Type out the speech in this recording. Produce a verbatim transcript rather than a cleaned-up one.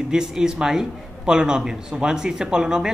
This is my polynomial. So once it's a polynomial,